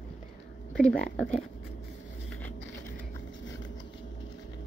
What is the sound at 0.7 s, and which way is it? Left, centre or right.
Speech, centre.